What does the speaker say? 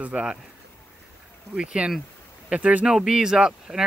Is that we can, if there's no bees up, an